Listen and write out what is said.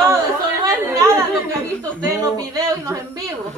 Eso no es nada lo que ha visto usted en los videos y los en vivo.